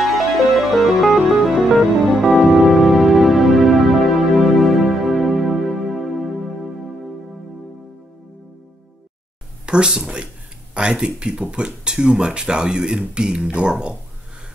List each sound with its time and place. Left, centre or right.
0.0 s music: centre
9.7 s speech: centre